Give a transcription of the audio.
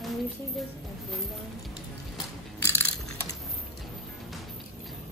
And we see this everyone.